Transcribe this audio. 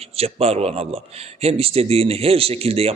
Cebbar olan Allah. Hem istediğini her şekilde.